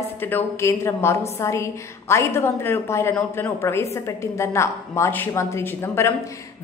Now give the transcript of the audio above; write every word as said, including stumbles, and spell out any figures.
పరిస్థితుల్లో కేంద్రం మరోసారి ఐదు వందల రూపాయల నోట్లను ప్రవేశపెట్టిందన్న మాజీ మంత్రి చిదంబరం.